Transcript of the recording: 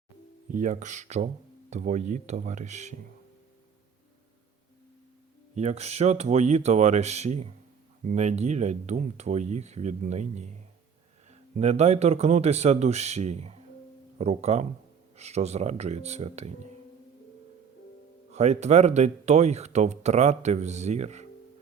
Якщо твої товариші. Якщо твої товариші не ділять дум твоїх віднині, не дай торкнутися душі рукам, що зраджують святині. Хай твердить той, хто втратив зір.